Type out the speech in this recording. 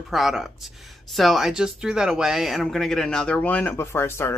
Product. So I just threw that away, and I'm going to get another one before I start.